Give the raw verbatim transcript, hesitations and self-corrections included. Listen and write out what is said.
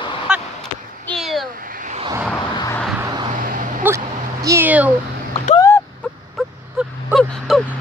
Fuck you. Fuck you.